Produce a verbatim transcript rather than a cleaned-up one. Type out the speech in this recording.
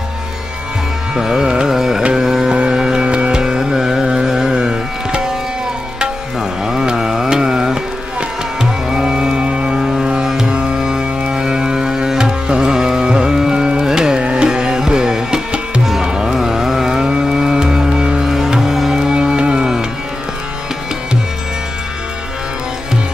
(no speech)